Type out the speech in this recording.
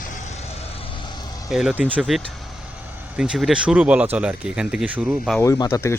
এই হলো 300 ফিট, 300 ফিটের শুরু বলা চলে আর কি, এখান থেকে শুরু বা ওই মাথা থেকে।